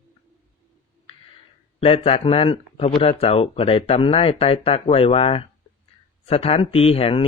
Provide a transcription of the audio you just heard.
และจากนั้นพระพุทธเจ้าก็ได้ตำนายตายตักไว้ว่า สถานตี้แห่งน